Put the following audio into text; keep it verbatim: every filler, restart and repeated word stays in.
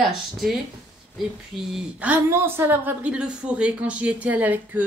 Acheté. Et puis, ah non, c'est à la braderie de Leforest, quand j'y étais allée avec...